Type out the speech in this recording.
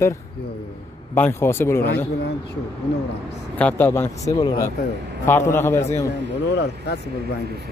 Yo'q. Bank qilsa bo'laveradi. Bank bilan shu bo'laveramiz. Kapital bank qilsa bo'laveradi. Farqi yo'q. Fortuna qilib bersak ham bo'laveradi, qaysi bir bank bo'lsa.